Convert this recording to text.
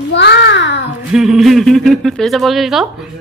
वाह। फिर से बोल के दिखाओ।